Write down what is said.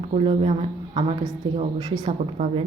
করলে হবে আমার কাছ থেকে অবশ্যই সাপোর্ট পাবেন।